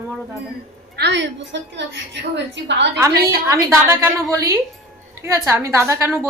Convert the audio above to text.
আমারও দাদা। আমি সত্যি কথা একটা বলছি, বাবা। আমি দাদা কেন বলি, ঠিক আছে, আমি দাদা কেন।